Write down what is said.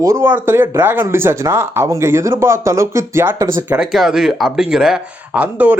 ஒரு வாரத்திலேயே dragon release ஆச்சுன்னா அவங்க எதிர்பார்த்த அளவுக்கு தியேட்டர்ஸ் கிடைக்காது அப்படிங்கிற அந்த ஒரு